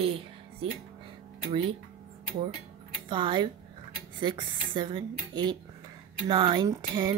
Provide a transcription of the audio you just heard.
See? 3, 4, 5, 6, 7, 8, 9, 10.